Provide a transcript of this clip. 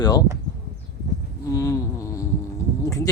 굉장히.